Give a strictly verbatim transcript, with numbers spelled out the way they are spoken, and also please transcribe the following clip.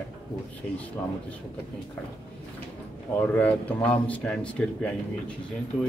वो सही सलामत इस वक्त नहीं खड़ा और तमाम स्टैंड स्टिल पे आई हुई चीज़ें तो।